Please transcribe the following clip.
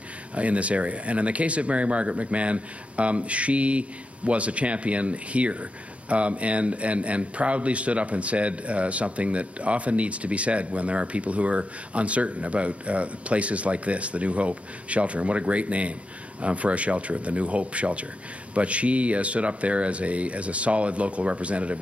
In this area. And in the case of Mary Margaret McMahon, she was a champion here and proudly stood up and said something that often needs to be said when there are people who are uncertain about places like this, the New Hope Shelter. And what a great name for a shelter, the New Hope Shelter. But she stood up there as a solid local representative.